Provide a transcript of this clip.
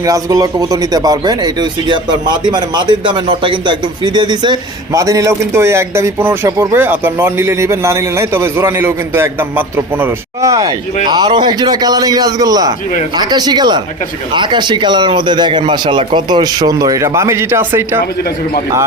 রাসগোল্লা কবুতর নিতে পারবেন। এটা হচ্ছে গিয়ে আপনার মাদি, মানে মাদির দামে নটটা কিন্তু একদম ফ্রি দিয়ে দিছে। মাদি নিলেও কিন্তু ওই একদমই 1500 পড়বে। আপনার নর নিলে নিবেন, না নিলে নাই, তবে জোড়া নিলেও কিন্তু একদম মাত্র 1500। ভাই, আরো এক জোড়া কালারিং রাসগোল্লা, আকাশি কালার, আকাশি কালারের মধ্যে দেখেন মাশাআল্লাহ কত সুন্দর। এটা বামে যেটা আছে এটা বামে যেটা আছে মাদি।